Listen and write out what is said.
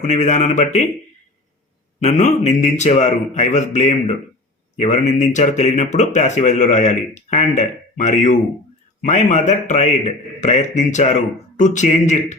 విధానాన్ని బట్టి నన్ను నిందించేవారు. I was blamed. ఎవరు నిందించారో తెలియనప్పుడు ప్యాసివ్ వాయిస్లో రాయాలి. అండ్ మరియు, my mother tried ప్రయత్నించారు, to change it.